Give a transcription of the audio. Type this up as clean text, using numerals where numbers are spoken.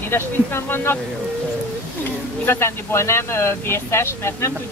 Édesvízben vannak. Igazándiból nem vészes, mert nem tudjuk.